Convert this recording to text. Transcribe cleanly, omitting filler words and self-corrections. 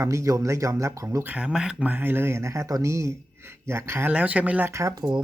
ความนิยมและยอมรับของลูกค้ามากมายเลยนะฮะตอนนี้อยากทานแล้วใช่ไหมล่ะครับผม